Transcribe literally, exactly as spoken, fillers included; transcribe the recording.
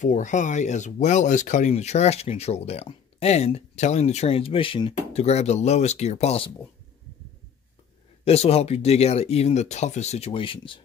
Four high, as well as cutting the traction control down and telling the transmission to grab the lowest gear possible. This will help you dig out of even the toughest situations.